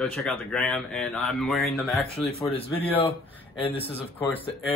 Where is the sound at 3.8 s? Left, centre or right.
Centre.